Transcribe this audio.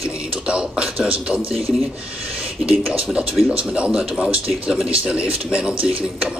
In totaal 8000 handtekeningen. Ik denk als men dat wil, als men de handen uit de mouwen steekt, dat men die snel heeft. Mijn handtekening kan men